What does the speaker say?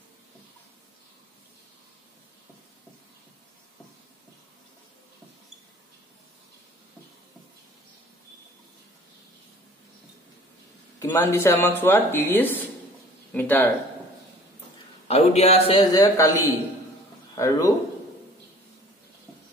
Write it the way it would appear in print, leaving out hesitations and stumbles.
কিমান দিছে আমাক চোৱা, 30 মিটাৰ। আৰু দিয়া আছে যে কালি আৰু।